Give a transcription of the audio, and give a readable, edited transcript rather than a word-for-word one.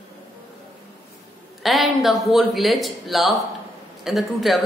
And the whole village laughed, and the two travelers.